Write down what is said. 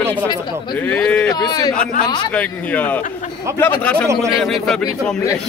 Hey, bisschen anstrengen hier. Plappentratsch bin ich vom Lech.